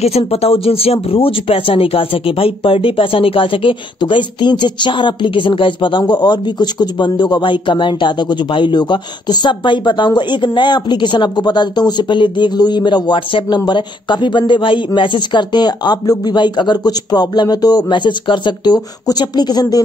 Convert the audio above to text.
पता हो जिनसे हम रोज पैसा निकाल सके भाई, पर डे पैसा निकाल सके। तो गाइस 3 से 4 एप्लीकेशन गाइस बताऊंगा, और भी कुछ कुछ बंदों का भाई कमेंट आता है, कुछ भाई लोगों का, तो सब भाई बताऊंगा। एक नया एप्लीकेशन आपको बता देता हूँ, उससे पहले देख लो ये मेरा व्हाट्सएप नंबर है। काफी बंदे भाई मैसेज करते हैं, आप लोग भी भाई अगर कुछ प्रॉब्लम है तो मैसेज कर सकते हो। कुछ एप्लीकेशन देने।